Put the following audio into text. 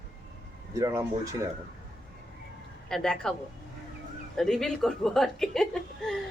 যেটা নাম বলছি না এখন। হ্যাঁ, দেখাবো, রিভিল করবো আর কি।